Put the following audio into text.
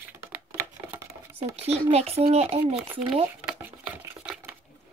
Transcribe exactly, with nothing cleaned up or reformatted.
So keep mixing it and mixing it.